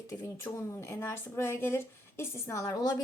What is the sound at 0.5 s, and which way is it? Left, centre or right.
A woman's voice, left.